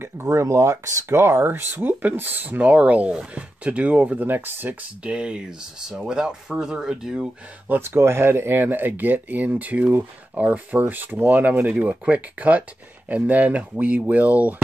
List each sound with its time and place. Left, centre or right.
0.0 s speech: right
5.1 s speech: centre
7.6 s speech: right